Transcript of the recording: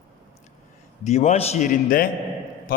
Divan şiirinde.